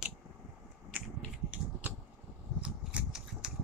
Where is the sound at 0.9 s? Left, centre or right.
Right.